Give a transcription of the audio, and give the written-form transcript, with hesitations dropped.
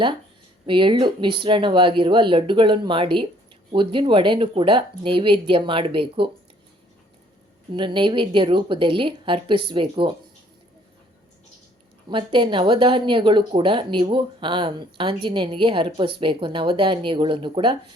ಎಳ್ಳು ಮಿಶ್ರಣವಾಗಿರುವ ಲಡ್ಡುಗಳನ್ನು ಮಾಡಿ ಉದ್ದಿನ ವಡೆನೂ ಕೂಡ ನೈವೇದ್ಯ ಮಾಡಬೇಕು, ನೈವೇದ್ಯ ರೂಪದಲ್ಲಿ ಅರ್ಪಿಸಬೇಕು. ಮತ್ತು ನವಧಾನ್ಯಗಳು ಕೂಡ ನೀವು ಆಂಜನೇಯನಿಗೆ ಅರ್ಪಿಸಬೇಕು. ನವಧಾನ್ಯಗಳನ್ನು ಕೂಡ.